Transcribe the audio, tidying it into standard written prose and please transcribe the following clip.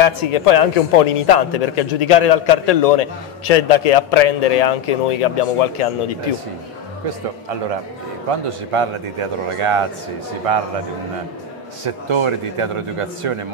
Ragazzi, che poi è anche un po' limitante, perché a giudicare dal cartellone c'è da che apprendere anche noi che abbiamo qualche anno di più. Sì. Questo, allora, quando si parla di teatro ragazzi, si parla di un settore di teatro educazione.